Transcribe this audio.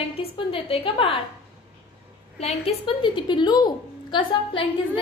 फ्लँकीस पण देते का बाळ? फ्लँकीस पण देते पिल्लू. कसा फ्लँकीस?